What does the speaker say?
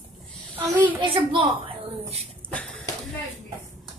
I mean, it's a ball at least.